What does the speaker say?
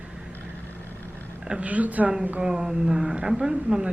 Wrzucam go na rampę. Mam nadzieję,